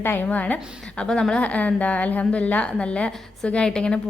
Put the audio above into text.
ടൈമാണ്. അപ്പോൾ നമ്മൾ എന്താ അൽഹംദുലില്ലാ നല്ല സുഖമായിട്ടിങ്ങനെ.